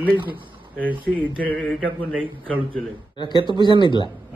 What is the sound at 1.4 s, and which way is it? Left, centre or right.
Mantra, centre.